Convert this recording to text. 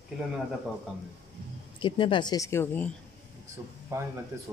Kilo में आधा पाव कम है। कितने पैसे इसके हो गए हैं? 105 बनते।